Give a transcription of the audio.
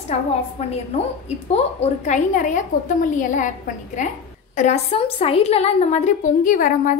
Stove off பண்ணிடணும். இப்போது ஒரு கை நிறையா கொத்தமல்லி இலை ஆட் பண்ணிக்கிறேன். ரசம் சைட்லலாம் இந்த மாதிரி பொங்கி வர மாதிரி.